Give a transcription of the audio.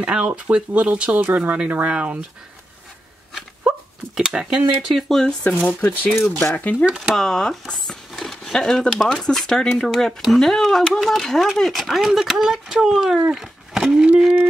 Out with little children running around. Whoop, get back in there, Toothless, and we'll put you back in your box. Uh-oh, the box is starting to rip. No, I will not have it. I am the collector. No.